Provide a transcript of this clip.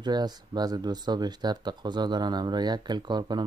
جای است. بعض دوستا بیشتر تقاضا دارن امرا یک کل کار کنم.